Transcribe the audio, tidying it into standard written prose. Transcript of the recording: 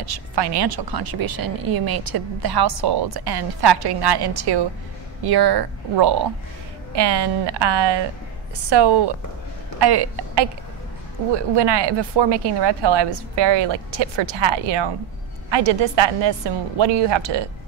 Financial contribution you made to the household and factoring that into your role. And so before making the Redpill, I was very like tit for tat, you know, I did this, that, and this, and what do you have to